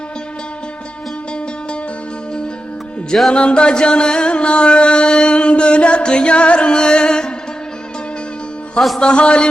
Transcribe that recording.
Canında canına böyle kıyar mı? Hasta halim.